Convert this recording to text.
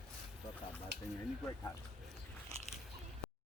Tata ba teng ni guay khat.